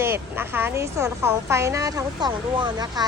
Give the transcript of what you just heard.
7 นะคะ ในส่วนของไฟหน้าทั้งสองดวงนะคะ